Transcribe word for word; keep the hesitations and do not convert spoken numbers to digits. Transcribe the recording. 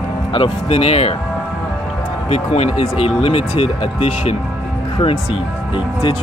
out of thin air. Bitcoin is a limited edition currency, a digital.